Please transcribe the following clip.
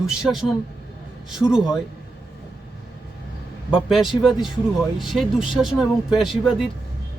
দুঃশাসন শুরু হয় বা ফ্যাসিবাদী শুরু হয়, সেই দুঃশাসন এবং ফ্যাসিবাদীর।